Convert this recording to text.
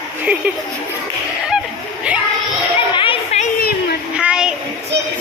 Hi.